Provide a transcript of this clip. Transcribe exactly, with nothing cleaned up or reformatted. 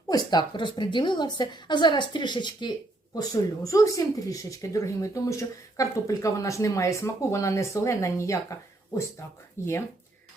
Ось так розподілила все. А зараз трішечки посолю. Зовсім трішечки, дорогі мої, тому що картопелька, вона ж не має смаку, вона не солена ніяка. Ось так є.